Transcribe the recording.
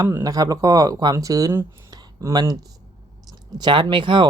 ำนะครับ แล้วก็ความชื้น มัน ชาร์จไม่เข้า